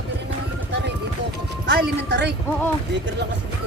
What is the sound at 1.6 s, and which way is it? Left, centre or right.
Speech, right.